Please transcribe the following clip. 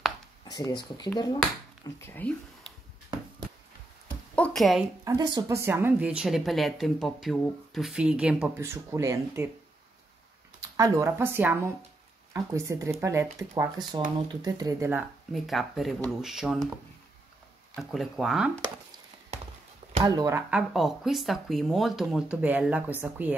Se riesco a chiuderla, ok. Ok, adesso passiamo invece alle palette un po' più fighe, un po' più succulente. Allora, passiamo a queste tre palette qua, che sono tutte e tre della Makeup Revolution. Eccole qua. Allora, ho questa qui molto molto bella, questa qui.